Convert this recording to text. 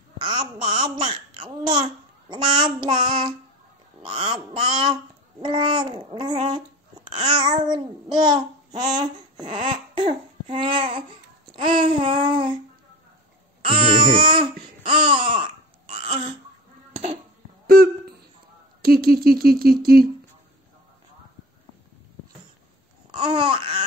Boop. Ki ki ki ki ki ki.